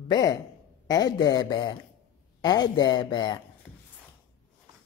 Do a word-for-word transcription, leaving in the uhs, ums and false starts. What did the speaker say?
B, E D B, E D B.